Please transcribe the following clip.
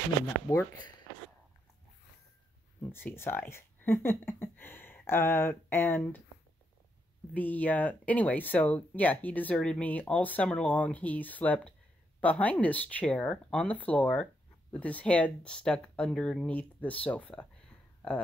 May not work. You can see his eyes. Anyway, so yeah, he deserted me all summer long. He slept behind this chair on the floor with his head stuck underneath the sofa.